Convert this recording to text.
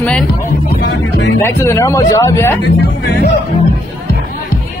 Man. Back to the normal job, yeah?